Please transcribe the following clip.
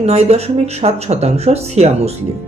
9.7% শিয়া মুসলিম।